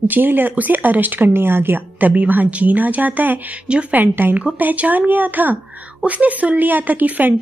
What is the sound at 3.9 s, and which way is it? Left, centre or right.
A woman's voice, right.